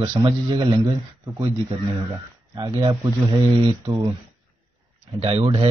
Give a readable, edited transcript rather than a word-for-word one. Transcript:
अगर समझ लीजिएगा लैंग्वेज तो कोई दिक्कत नहीं होगा। आगे आपको जो है तो डायोड है।